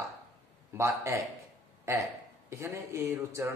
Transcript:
বা এক, এক। এখানে এর উচ্চারণ।